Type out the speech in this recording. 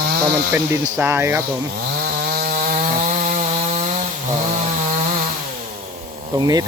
เพราะมันเป็นดินทรายครับผม ตรงนี้